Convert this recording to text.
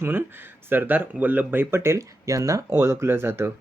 म्हणून सरदार वल्लभभाई पटेल यांना ओळखलं जातं.